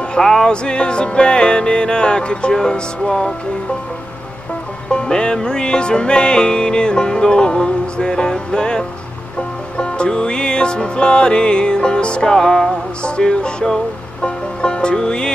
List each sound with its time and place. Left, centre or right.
0.1 s music: centre
4.8 s music: centre